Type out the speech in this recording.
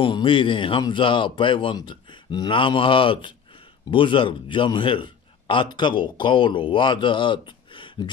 میریں حمزہ پیوند نامہ ات۔ بزرگ جمہر آتکگ و قول و وعدہ ات۔